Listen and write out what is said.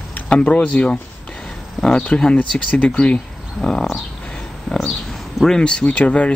Ambrosio 360 degree rims, which are very